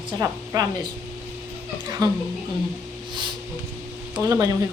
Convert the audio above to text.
Sarap, promise. Huwag naman yung.